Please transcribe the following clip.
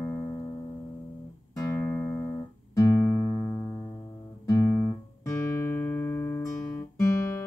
(no speech)